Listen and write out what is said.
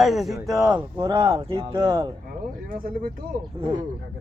এই যে চিতল, কোরাল, চিতল। এই মাছ হলে কই তো।